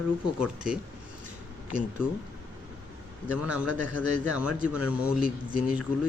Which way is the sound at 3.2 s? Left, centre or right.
Centre.